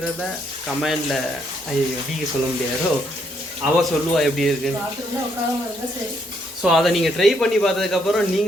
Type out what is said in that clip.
கமெண்டில், ஐயோ நீங்கள் சொல்ல முடியாதோ, அவ சொல்லுவா எப்படி இருக்குன்னு. பாத்ரூம்ல உட்காராம இருந்தா சரி. ஸோ அதை நீங்கள் ட்ரை பண்ணி பார்த்ததுக்கப்புறம் நீங்கள்.